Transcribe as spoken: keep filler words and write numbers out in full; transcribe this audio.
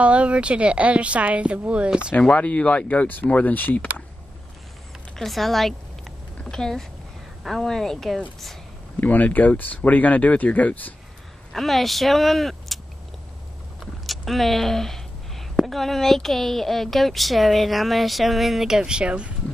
All over to the other side of the woods. And why do you like goats more than sheep? Because I like, because I wanted goats. You wanted goats? What are you gonna do with your goats? I'm gonna show them. I'm gonna, we're gonna make a, a goat show, and I'm gonna show them in the goat show.